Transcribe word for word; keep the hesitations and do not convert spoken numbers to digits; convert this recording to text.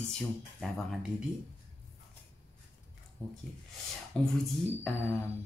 D'avoir un bébé. Ok. On vous dit... Euh,